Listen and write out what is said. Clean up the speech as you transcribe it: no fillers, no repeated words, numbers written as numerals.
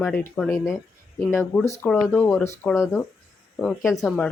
ಮಾಡಿ ಇಟ್ಕೊಂಡಿದ್ದೆ. ಇನ್ನು ಗುಡಿಸ್ಕೊಳ್ಳೋದು, ಒರೆಸ್ಕೊಳ್ಳೋದು ಕೆಲಸ.